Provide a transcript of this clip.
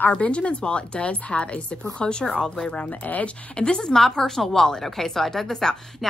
Our Benjamins wallet does have a zipper closure all the way around the edge. And this is my personal wallet, okay? So I dug this out. Now,